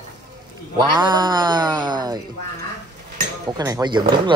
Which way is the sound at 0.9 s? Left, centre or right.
Centre.